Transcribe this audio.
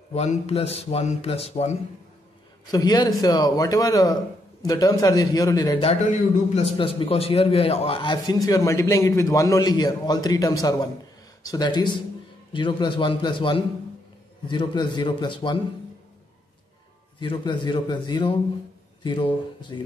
1 plus 1 plus 1. So here is whatever the terms are there here only, right? That only you do plus plus, because here we are, as since we are multiplying it with 1 only here, all three terms are 1. So that is 0 plus 1 plus 1, 0 plus 0 plus 1, 0 plus 0 plus 0, 0, 0.